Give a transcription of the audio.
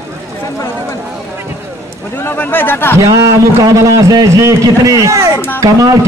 क्या मुकाबला है जी, कितनी कमाल।